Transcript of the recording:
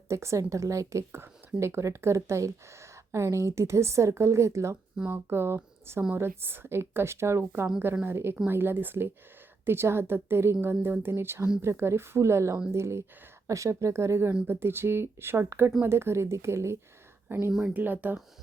प्रत्येक सेंटरला एक एक डेकोरेट करता येईल. आणि तिथेच सर्कल घेतलं. मग समोरच एक कष्टाळू काम करणारी एक महिला दिसली. तिच्या हातात ते रिंगण देऊन तिने छान प्रकारे फुलं लावून दिली. अशा प्रकारे गणपतीची शॉर्टकटमध्ये खरेदी केली आणि म्हटलं आता.